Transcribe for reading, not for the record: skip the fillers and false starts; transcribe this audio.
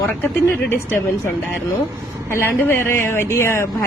ഉറക്കത്തിന്റെ ഒരു ഡിസ്റ്റർബൻസ് ഉണ്ടായിരുന്നു, അല്ലാണ്ട് വേറെ വലിയ.